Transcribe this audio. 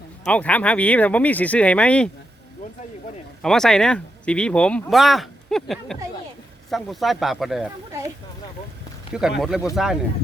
เอาถามหาหวีแต่ว่ามีสีซื้อให้ไหม เอามาใส่นะสีหวีผม บ้า สั่งผู้ชายปากประแดก คือกันหมดเลยผู้ชายเนี่ย